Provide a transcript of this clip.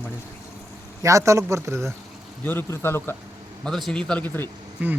ಯಾವ ತಾಲೂಕು ಬರ್ತೀರಿ ಇದು? ದೇವರಹಿಪ್ಪರಗಿ ತಾಲೂಕು. ಮೊದಲು ಸಿಂದಗಿ ತಾಲೂಕು ಇತ್ತು ರೀ.